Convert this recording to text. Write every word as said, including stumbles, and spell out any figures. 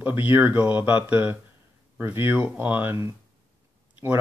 A year ago about the review on what